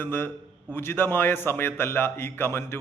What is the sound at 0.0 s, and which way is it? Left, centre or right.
A man's voice, left.